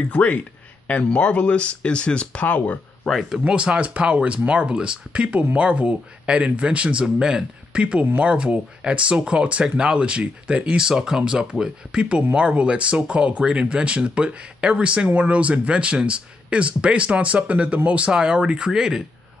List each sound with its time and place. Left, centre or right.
0.1 s speech: left
2.4 s speech: left
3.3 s speech: centre